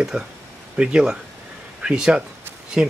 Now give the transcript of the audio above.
Это в пределах 60-70.